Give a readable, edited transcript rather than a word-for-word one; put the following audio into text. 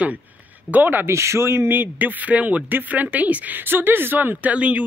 God have been showing me different with different things. So this is what I'm telling you.